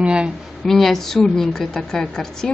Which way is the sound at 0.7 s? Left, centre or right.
Centre.